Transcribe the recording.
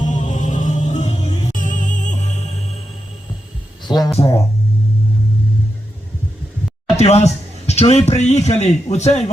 Слово. Вас, що ви приїхали у цей.